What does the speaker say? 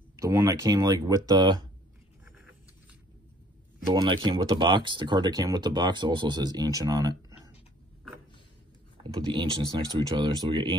The one that came like with the one that came with the box, the card that came with the box also says Ancient on it. We'll put the Ancients next to each other. So we get